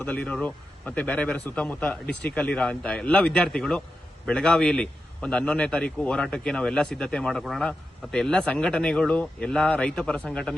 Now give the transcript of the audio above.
ಇರೋರು ಮತ್ತೆ ಬೇರೆ ಬೇರೆ ಸುತ್ತಮುತ್ತ ಡಿಸ್ಟಿಕ್ ಅಲ್ಲಿರೋ ಅಂತ ಎಲ್ಲ ವಿದ್ಯಾರ್ಥಿಗಳು ಬೆಳಗಾವಿಯಲ್ಲಿ ಒಂದು 11ನೇ ತಾರೀಕು ಹೋರಾಟಕ್ಕೆ ನಾವೆಲ್ಲ ಸಿದ್ಧತೆ ಮಾಡಿಕೊಳ್ಳೋಣ. ಮತ್ತೆ ಎಲ್ಲ ಸಂಘಟನೆಗಳು, ಎಲ್ಲ ರೈತಪರ ಸಂಘಟನೆ.